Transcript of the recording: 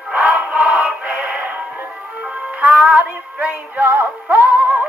Howdy, stranger, so.